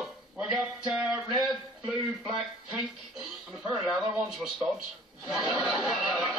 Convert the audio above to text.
We got red, blue, black, pink, and a pair of leather ones with studs.